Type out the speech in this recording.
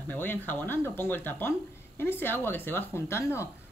Me voy enjabonando, pongo el tapón. En ese agua que se va juntando,